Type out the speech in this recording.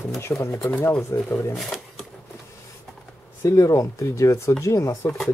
Ничего там не поменялось за это время. Celeron 3900G на сокете.